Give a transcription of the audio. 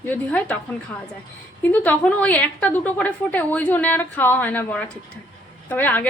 যদি হয় তখন খাওয়া যায়, কিন্তু তখনও ওই একটা দুটো করে ফোটে, ওই জন্য আর খাওয়া হয় না বড়া ঠিকঠাক। তবে আগে।